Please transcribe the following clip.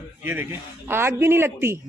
ये देखिए, आग भी नहीं लगती।